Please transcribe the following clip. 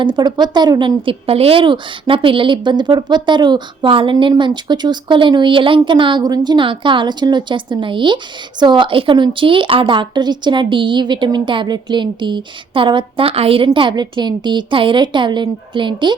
పడిపోతారు, నన్ను తిప్పలేరు, నా పిల్లలు ఇబ్బంది పడిపోతారు, వాళ్ళని నేను మంచిగా చూసుకోలేను. ఇలా ఇంకా నా గురించి నాకే ఆలోచనలు వచ్చేస్తున్నాయి. సో ఇక నుంచి ఆ డాక్టర్ ఇచ్చిన డిఈ విటమిన్ ట్యాబ్లెట్లు ఏంటి, తర్వాత ఐరన్ ట్యాబ్లెట్లు ఏంటి, థైరాయిడ్ ట్యాబ్లెట్లు ఏంటి.